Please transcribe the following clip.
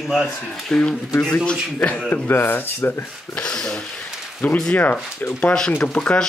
Ты Мне это очень понравилось. Да. Друзья, Пашенька, покажи.